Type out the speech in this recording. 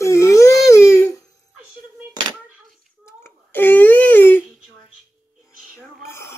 I should have made the birdhouse smaller. Hey, George, it sure was.